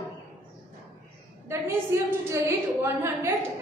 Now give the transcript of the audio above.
That means you have to tell it 100.